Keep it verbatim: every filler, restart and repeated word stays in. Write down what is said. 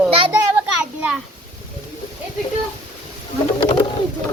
दादा, हे बघ काढला.